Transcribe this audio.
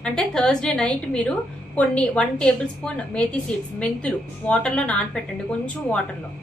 అంటే Thursday night మీరు కొన్ని 1 table spoon methi seeds, మెంతులు వాటర్లో నానపెట్టండి, కొంచెం వాటర్లో.